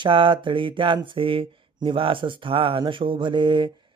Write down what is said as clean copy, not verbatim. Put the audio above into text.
तळी त्यांचे निवासस्थान शोभले.